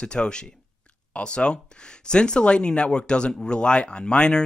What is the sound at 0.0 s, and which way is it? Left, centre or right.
Speech, left.